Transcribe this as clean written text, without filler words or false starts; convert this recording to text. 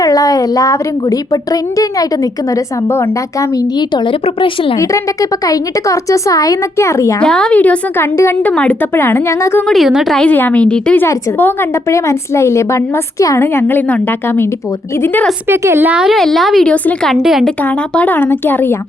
ഉള്ള എല്ലാവരും കൂടി ഇപ്പൊ ട്രെൻഡിങ് ആയിട്ട് നിൽക്കുന്ന ഒരു സംഭവം ഉണ്ടാക്കാൻ വേണ്ടിയിട്ടുള്ളൊരു പ്രിപ്പറേഷനിലാണ്. ഈ ട്രെൻഡൊക്കെ ഇപ്പൊ കഴിഞ്ഞിട്ട് കുറച്ച് ദിവസം ആയെന്നൊക്കെ അറിയാം. എല്ലാ വീഡിയോസും കണ്ട് കണ്ട് മടുത്തപ്പോഴാണ് ഞങ്ങൾക്കും കൂടി ഇരുന്ന് ട്രൈ ചെയ്യാൻ വേണ്ടിയിട്ട് വിചാരിച്ചത്. സംഭവം കണ്ടപ്പോഴേ മനസ്സിലായില്ലേ, ബൺമസ്കിയാണ് ഞങ്ങൾ ഇന്ന് ഉണ്ടാക്കാൻ വേണ്ടി പോകുന്നത്. ഇതിന്റെ റെസിപ്പിയൊക്കെ എല്ലാവരും എല്ലാ വീഡിയോസിലും കണ്ട് കണ്ട് കാണാപ്പാടാണെന്നൊക്കെ അറിയാം.